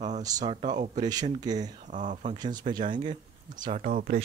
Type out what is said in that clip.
साटा ऑपरेशन के फंक्शंस पे जाएंगे। साटा ऑपरेशन।